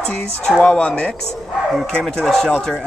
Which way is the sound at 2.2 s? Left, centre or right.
Centre.